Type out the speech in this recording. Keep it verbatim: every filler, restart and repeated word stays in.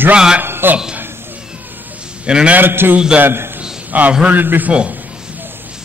Dry up in an attitude that I've heard it before.